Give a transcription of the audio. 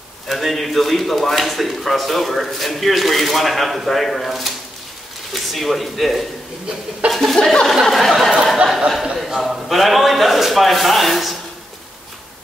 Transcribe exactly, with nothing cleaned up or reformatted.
And then you delete the lines that you cross over, and here's where you'd want to have the diagram to see what you did. Um, but I've only done this five times.